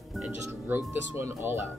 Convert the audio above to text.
and just wrote this one all out.